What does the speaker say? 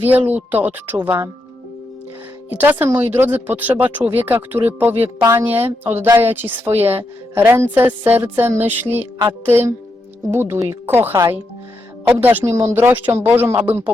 Wielu to odczuwa. I czasem, moi drodzy, potrzeba człowieka, który powie: Panie, oddaję Ci swoje ręce, serce, myśli, a Ty buduj, kochaj. Obdarz mnie mądrością Bożą, abym